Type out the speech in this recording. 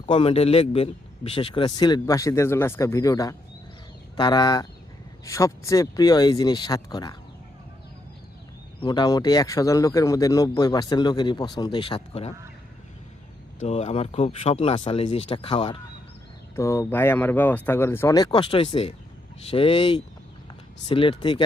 কমেন্টে লিখবেন, বিশেষ করে সিলেটবাসীদের জন্য আজকে ভিডিওটা। তারা সবচেয়ে প্রিয় এই জিনিস সাতকরা। মোটামুটি 100 জন লোকের মধ্যে 90% লোকেরই পছন্দ এই সাতকরা। তো আমার খুব স্বপ্ন আছে এই জিনিসটা খাওয়ার। তো ভাই আমার ব্যবস্থা করে দিচ্ছে, অনেক কষ্ট হয়েছে সেই সিলেট থেকে।